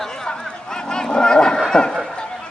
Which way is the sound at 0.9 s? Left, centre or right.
Centre.